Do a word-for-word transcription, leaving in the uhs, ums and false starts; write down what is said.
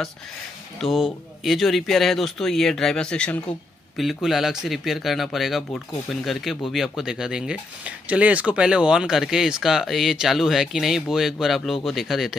तो ये जो रिपेयर है दोस्तों, ये ड्राइवर सेक्शन को बिल्कुल अलग से रिपेयर करना पड़ेगा, बोर्ड को ओपन करके, वो भी आपको दिखा देंगे। चलिए इसको पहले ऑन करके इसका ये चालू है कि नहीं वो एक बार आप लोगों को दिखा देते हैं।